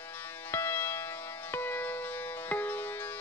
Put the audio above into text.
(no speech)